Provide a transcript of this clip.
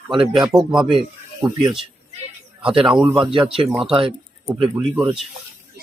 মানে ব্যাপকভাবে কুপিয়েছে, হাতের আঙুল বাদ যাচ্ছে, মাথায় উপরে গুলি করেছে।